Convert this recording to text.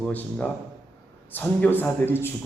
무엇인가? 선교사들이 죽.